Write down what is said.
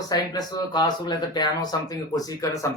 Sign plus cos లేదా tan something cosec అని something.